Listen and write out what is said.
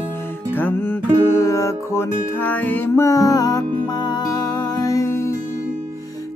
ทำเพื่อคนไทยมากมาย